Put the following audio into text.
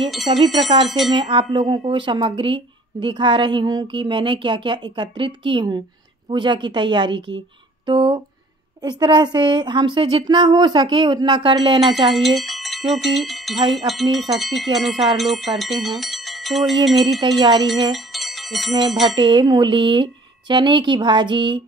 ये सभी प्रकार से मैं आप लोगों को सामग्री दिखा रही हूँ कि मैंने क्या क्या एकत्रित की हूँ पूजा की तैयारी की। तो इस तरह से हमसे जितना हो सके उतना कर लेना चाहिए, क्योंकि भाई अपनी शक्ति के अनुसार लोग करते हैं। तो ये मेरी तैयारी है। इसमें भटे, मूली, चने की भाजी।